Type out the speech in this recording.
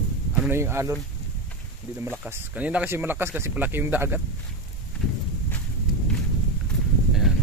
Ano na yung alon? Hindi na malakas. Kanina kasi malakas kasi palaki yung dagat. Ayan.